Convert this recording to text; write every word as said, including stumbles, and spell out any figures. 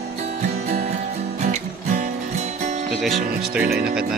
Ito guys yung stair na inakad namin.